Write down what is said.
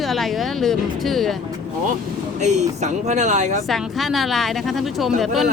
อะไรเออลืมชื่อ อ๋อ ไอสังพระนารายณ์ครับ สังฆนารายณ์นะคะท่านผู้ชมเดี๋ยวต้น